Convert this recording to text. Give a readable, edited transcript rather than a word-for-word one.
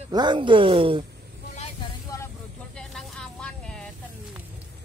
Lah nggih. Mulai dari suara brojol sik nang aman ngeten.